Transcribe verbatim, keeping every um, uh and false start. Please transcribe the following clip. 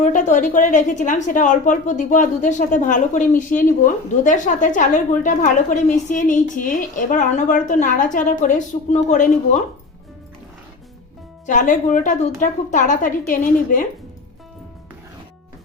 গুঁড়োটা তৈরি করে রেখেছিলাম, সেটা অল্প অল্প দিব আর দুধের সাথে ভালো করে মিশিয়ে নিব। দুধের সাথে চালের গুঁড়োটা ভালো করে মিশিয়ে নিয়েছি। এবার অনবরত নাড়াচাড়া করে শুকনো করে নিব। চালের গুঁড়োটা দুধটা খুব তাড়াতাড়ি টেনে নিবে।